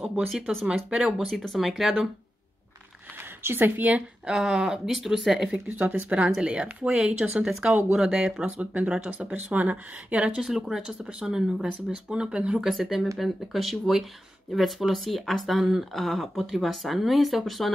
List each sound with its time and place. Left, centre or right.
0.1 s speech: centre
0.8 s speech: centre
1.6 s speech: centre
3.4 s speech: right
4.3 s speech: centre
5.7 s speech: right
6.1 s speech: centre
12.6 s speech: centre